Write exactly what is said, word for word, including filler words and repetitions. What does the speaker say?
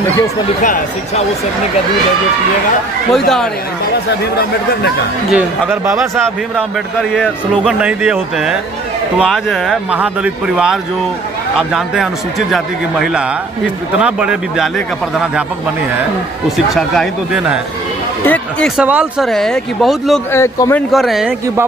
देखिए, उसमें लिखा है, शिक्षा वो शेरनी का दूध है जो पिएगा वही दहाड़ेगा। बाबा साहब भीमराव अम्बेडकर ने कहा। जी। अगर बाबा साहब भीमराव अम्बेडकर ये स्लोगन नहीं दिए होते हैं तो आज महादलित परिवार, जो आप जानते हैं अनुसूचित जाति की महिला, इस इतना बड़े विद्यालय का प्रधानाध्यापक बनी है, वो शिक्षा का ही तो then है। एक एक सवाल सर है कि बहुत लोग कमेंट कर रहे हैं कि।